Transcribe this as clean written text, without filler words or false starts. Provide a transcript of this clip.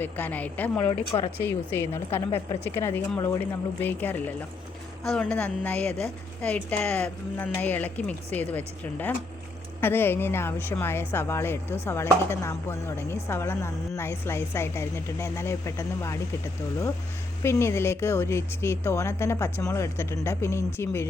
വെക്കാനായിട്ട്. മുളക് പൊടി കുറച്ച് യൂസ് ചെയ്യുന്നുള്ളൂ, കാരണം പെപ്പർ ചിക്കൻ അധികം മുളക് പൊടി നമ്മൾ ഉപയോഗിക്കാറില്ലല്ലോ. അതുകൊണ്ട് നന്നായി അത് ഇട്ട് നന്നായി ഇളക്കി മിക്സ് ചെയ്ത് വെച്ചിട്ടുണ്ട്. അത് കഴിഞ്ഞ് ഇതിനാവശ്യമായ സവാള എടുത്തു. സവാളയ്ക്കൊക്കെ നാമ്പ് വന്ന് തുടങ്ങി. സവാള നന്നായി സ്ലൈസായിട്ട് അരിഞ്ഞിട്ടുണ്ട്, എന്നാലേ പെട്ടെന്ന് വാടി കിട്ടത്തുള്ളൂ. പിന്നെ ഇതിലേക്ക് ഒരു ഇച്ചിരി തോനെ തന്നെ പച്ചമുളക് എടുത്തിട്ടുണ്ട്. പിന്നെ ഇഞ്ചിയും.